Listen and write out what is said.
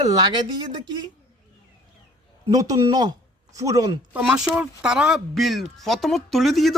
লাগাই দিয়ে দে কি নতুন ন, ফুরন। তো মাসর তারা বিল প্রথমত তুলি দিয়ে।